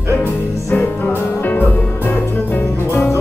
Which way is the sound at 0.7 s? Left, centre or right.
Left.